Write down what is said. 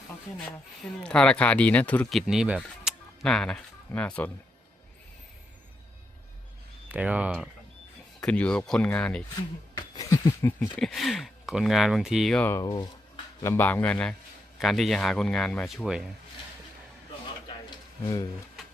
เอาแค่ไหนอ่ะแค่นี้ ถ้าราคาดีนะ ธุรกิจนี้แบบน่านะ น่าสน แต่ก็ขึ้นอยู่กับคนงานอีก คนงานบางทีก็โอ้ลำบากเหมือนกันนะ การที่จะหาคนงานมาช่วยนะเออ